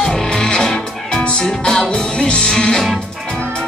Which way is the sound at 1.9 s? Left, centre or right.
Left.